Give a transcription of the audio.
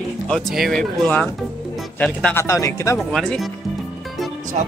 OTW pulang. Dan kita nggak tahu nih, kita mau kemana sih?